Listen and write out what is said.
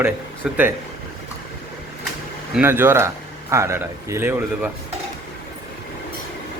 சுத்தே இன்னும் ஜோரா. ஆடாடா, கீழே விழுதுப்பா.